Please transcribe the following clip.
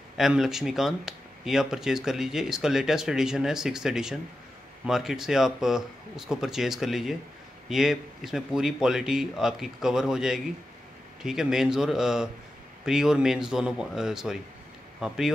M Laxmikant, ये आप purchase कर लीजिए। इसका लेटेस्ट एडिशन है 6th addition, market से आप उसको परचेज़ कर लीजिए। ये इसमें पूरी पॉलिटी आपकी कवर हो जाएगी, ठीक है। मेंस और प्री और मेंस दोनों, सॉरी हाँ, प्री।